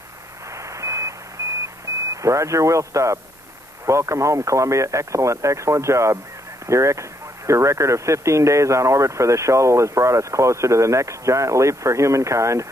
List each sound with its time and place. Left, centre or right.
0.6 s radio: right
1.4 s beep: right
2.2 s speech: right